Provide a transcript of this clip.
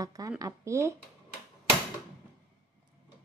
Akan api.